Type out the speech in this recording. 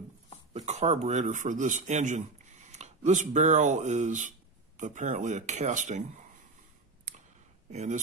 The carburetor for this engine. This barrel is apparently a casting, and this